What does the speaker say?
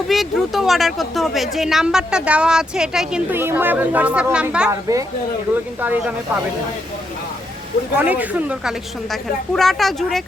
খুবই দ্রুত অর্ডার করতে হবে। যে নাম্বারটা দেওয়া আছে এটাই কিন্তু ইমো এবং হোয়াটসঅ্যাপ নাম্বার। বাড়বে, এগুলো কিন্তু আর এই দামে পাবেন না। অনেক সুন্দর কালেকশন দেখেন, পুরাটা জুড়ে।